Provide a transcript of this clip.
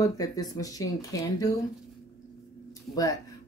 That this machine can do, but